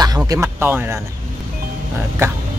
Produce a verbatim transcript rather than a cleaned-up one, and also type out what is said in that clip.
Cả một cái mặt to này là này. Đấy, cả.